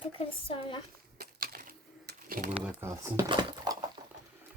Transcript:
Takarız sonra. Bu burada kalsın.